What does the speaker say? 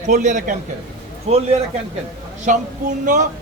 Four লেয়ারে can can, four লেয়ারে can can, সম্পূর্ণ।